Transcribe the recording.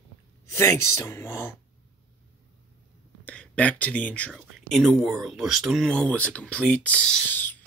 Thanks, Stonewall. Back to the intro. In a world where Stonewall was a complete...